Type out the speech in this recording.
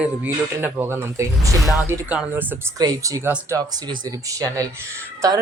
റിവ്യൂലോട്ട് തന്നെ പോകാം നമുക്ക്. അതിന് പക്ഷേ ആദ്യമായിട്ട് കാണുന്നവർ സബ്സ്ക്രൈബ് ചെയ്യുക. Stock studios channel.